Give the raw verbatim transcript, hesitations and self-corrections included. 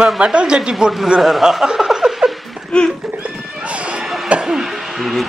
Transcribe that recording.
Metal சட்டி போட்டுக்கிறாரா?